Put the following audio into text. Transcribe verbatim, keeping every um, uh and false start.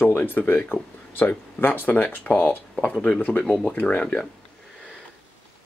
It into the vehicle. So that's the next part, but I've got to do a little bit more mucking around yet.